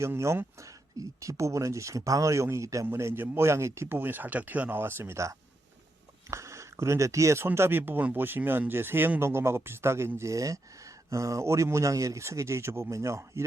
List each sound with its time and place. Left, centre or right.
0.0 s speech: right